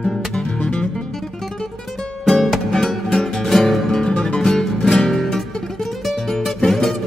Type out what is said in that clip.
(no speech)